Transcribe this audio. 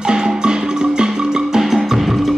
(no speech)